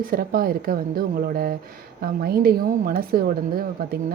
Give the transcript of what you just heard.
சிறப்பாக இருக்க வந்து உங்களோட மைண்டையும் மனசோட வந்து பார்த்திங்கன்னா.